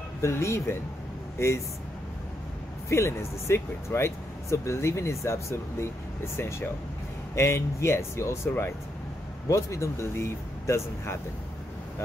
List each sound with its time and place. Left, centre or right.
0.2 s speech: left
2.9 s speech: left